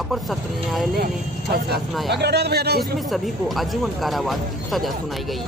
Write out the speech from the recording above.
अपर सत्र न्यायालय ने फैसला सुनाया, जिसमें सभी को आजीवन कारावास की सजा सुनाई गई।